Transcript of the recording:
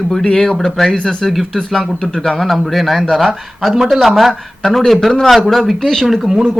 போயிட்டு ஏகப்பட்ட ப்ரைஸஸ் கிஃப்ட்ஸ்லாம் கொடுத்துட்டு இருக்காங்க நம்மளுடைய நயன்தாரா. அது மட்டும் இல்லாமல் தன்னுடைய பிறந்தநாள் கூட விக்னேஷ் சிவனுக்கு 3